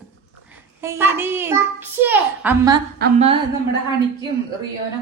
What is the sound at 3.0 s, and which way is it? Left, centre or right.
Humming, centre.